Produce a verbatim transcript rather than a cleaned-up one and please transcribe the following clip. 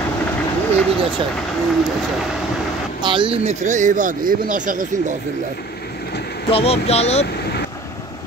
Bu evi də çək, bu evi də çək. əlli metrə evadır, evin aşağısını qazırlar. Cavab gəlib.